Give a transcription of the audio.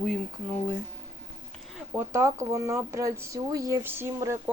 Вимкнули. Отак вона працює. Всім рекомендую.